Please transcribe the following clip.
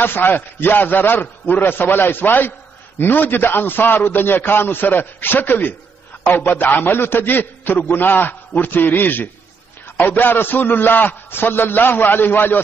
نفع یا ضرر ور رسولای سوای، نو دې د انصارو د نیکانو سره ښه کوي او بد عملو ته دې تر ګناه ورتیریږي. او بیا رسول الله صلی الله علیه.